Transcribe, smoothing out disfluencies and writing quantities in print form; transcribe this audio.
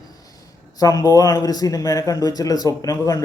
സംഭവമാണ് ഇവർ സിനിമേനെ കണ്ടുവച്ചിട്ടുള്ളത്, സ്വപ്നമൊക്കെ കണ്ടു.